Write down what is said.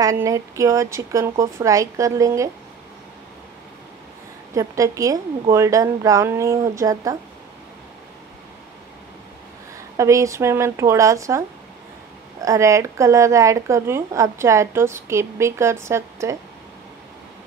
Marinate किया हुआ chicken को फ्राई कर लेंगे जब तक ये गोल्डन ब्राउन नहीं हो जाता। अभी इसमें मैं थोड़ा सा red colour add कर रही हूँ, आप चाहे तो स्किप भी कर सकते हैं।